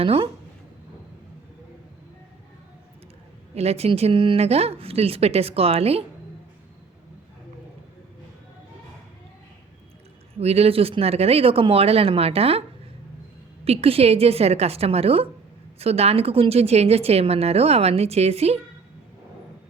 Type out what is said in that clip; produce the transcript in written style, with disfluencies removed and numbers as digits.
ఇలా చిన్న చిన్నగా ఫ్రిల్స్ పెట్టేసుకోవాలి. వీడియోలో చూస్తున్నారు కదా, ఇది ఒక మోడల్ అనమాట. పిక్ షేర్ చేశారు కస్టమరు. సో దానికి కొంచెం చేంజెస్ చేయమన్నారు, అవన్నీ చేసి.